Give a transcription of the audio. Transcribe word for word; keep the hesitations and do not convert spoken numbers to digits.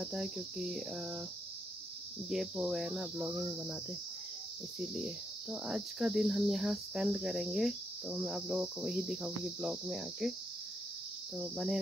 आता है क्योंकि गैप हो गया ना ब्लॉगिंग बनाते, इसीलिए। तो आज का दिन हम यहाँ स्पेंड करेंगे, तो मैं आप लोगों को वही दिखाऊंगी ब्लॉग में आके, तो बने।